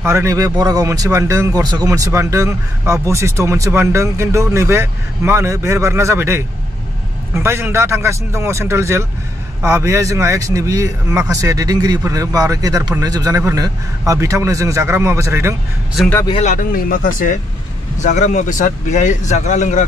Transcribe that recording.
आरो नैबे बरागाव मोनसे बान्दों, गरसकआव मोनसे बान्दों, बसिस्थ' मोनसे बान्दों, खिन्थु नैबे मा होनो बेहेरबारिना जाबाय दै। ओमफ्राय जों दा थांगासिनो दङ सेन्ट्रेल जेल। बेहाय जोंहा एक्स-नेभि माखासे दैदेनगिरिफोरनो बा आरो केडारफोरनो जोबजानायफोरनो बिथांमोननो जों जाग्रा मुवा बेसाद हैदों। जों दा बेहाय लादों नै माखासे जाग्रा मुवा बेसाद, बेहाय जाग्रा लोंग्रा।